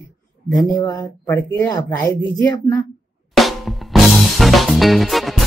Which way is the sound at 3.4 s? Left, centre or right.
Centre.